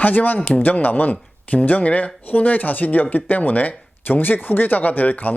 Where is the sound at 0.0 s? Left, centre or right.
Left.